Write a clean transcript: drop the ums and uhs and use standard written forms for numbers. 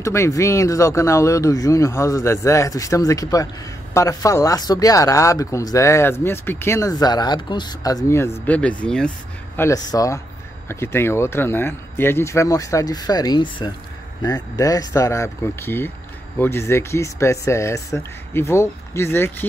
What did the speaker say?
Muito bem-vindos ao canal Leudo Júnior Rosa Deserto. Estamos aqui para falar sobre arábicums, as minhas pequenas arábicums, as minhas bebezinhas. Olha só, aqui tem outra, né? E a gente vai mostrar a diferença, né, desta arábicum aqui. Vou dizer que espécie é essa e vou dizer que